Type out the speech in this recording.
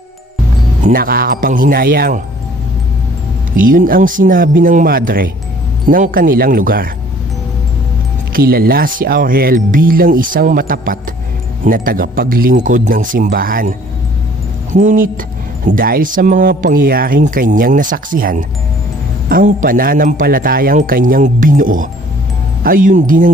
Nakakapanghinayang. Yun ang sinabi ng madre ng kanilang lugar. Kilala si Auriel bilang isang matapat na tagapaglingkod ng simbahan. Ngunit dahil sa mga pangyayaring kanyang nasaksihan, ang pananampalatayang kanyang binuo, ayun din ang